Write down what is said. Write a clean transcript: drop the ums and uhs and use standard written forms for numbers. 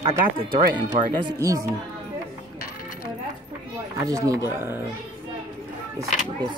I got the threading part. That's easy. I just need to, this.